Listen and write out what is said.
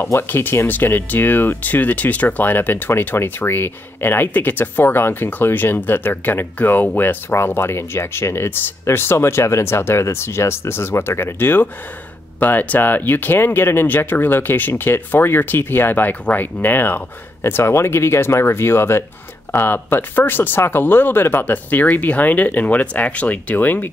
What KTM is going to do to the two-stroke lineup in 2023, and I think it's a foregone conclusion that they're going to go with throttle body injection. There's so much evidence out there that suggests this is what they're going to do. But you can get an injector relocation kit for your TPI bike right now. And so I want to give you guys my review of it. But first, let's talk a little bit about the theory behind it and what it's actually doing.